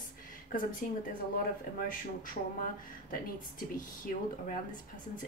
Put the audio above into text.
Because I'm seeing that there's a lot of emotional trauma that needs to be healed around this person's